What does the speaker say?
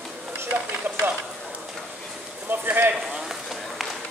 Push it up when he comes up. Come off your head.